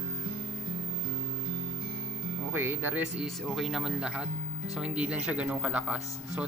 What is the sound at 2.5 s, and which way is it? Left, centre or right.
Speech, centre.